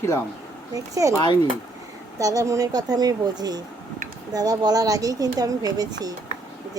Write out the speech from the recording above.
ছিলাম, দেখছেন? পাইনি। দাদার মনের কথা আমি বুঝি। দাদা বলার আগেই কিন্তু আমি ভেবেছি।